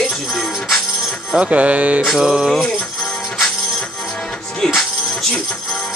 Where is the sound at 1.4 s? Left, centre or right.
Right.